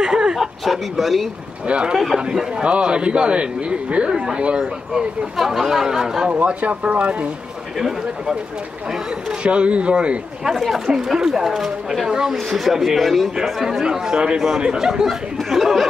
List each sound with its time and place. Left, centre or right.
0.0 s a sound: centre
0.4 s speech: centre
1.7 s a man's voice: right
5.4 s speech: centre
6.4 s a man's voice: right
9.4 s a man's voice: right
10.5 s speech: centre
10.9 s speech: centre
12.1 s speech: centre
12.4 s speech: centre
13.4 s speech: centre